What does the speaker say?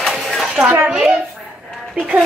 Strawberries. Because